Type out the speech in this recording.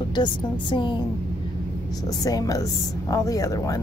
Distancing, so same as all the other ones.